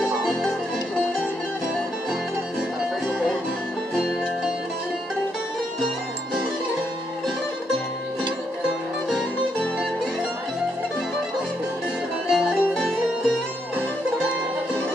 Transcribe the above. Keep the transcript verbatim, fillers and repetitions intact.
(no speech)